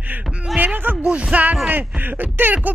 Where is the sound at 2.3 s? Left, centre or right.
Right.